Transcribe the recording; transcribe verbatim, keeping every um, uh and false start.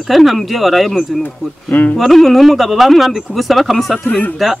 Kandi nta mubyeyi waraye mu nzu, ni ukuri. Ubona umuntu w'umugabo bamwambika ubusa, bakamusatura inda.